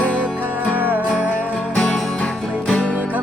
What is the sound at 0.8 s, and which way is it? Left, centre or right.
Music, right.